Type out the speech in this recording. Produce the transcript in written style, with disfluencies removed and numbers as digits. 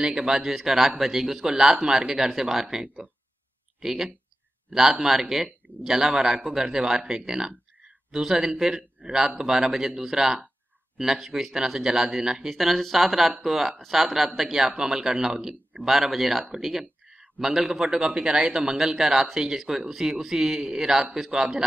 के बाद जो इसका राख बचेगी उसको लात मार के घर से बाहर फेंक दो, ठीक है। लात मार के जला हुआ राख को घर से बाहर फेंक देना। दूसरा दिन फिर रात को 12 बजे दूसरा नक्श को इस तरह से जला देना। इस तरह से 7 रात तक ये आपको अमल करना होगी, 12 बजे रात को, ठीक है। मंगल को फोटो कॉपी कराई तो मंगल का रात से ही जिसको उसी रात को इसको आप जला।